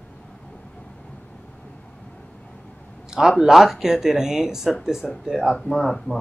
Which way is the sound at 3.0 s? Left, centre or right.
Centre.